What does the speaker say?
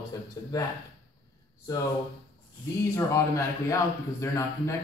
Relative to that. So these are automatically out because they're not connected.